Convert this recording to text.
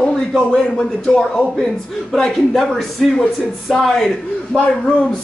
Only go in when the door opens, but I can never see what's inside. My room.